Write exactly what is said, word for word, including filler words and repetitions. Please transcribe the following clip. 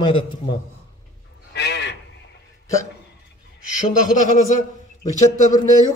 Haydab turibman. Shunda xudo xohlasa bir katta bir ne yo'q.